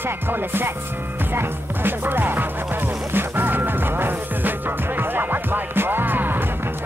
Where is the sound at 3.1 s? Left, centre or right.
Right.